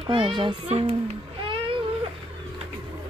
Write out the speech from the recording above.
Có là ra sư.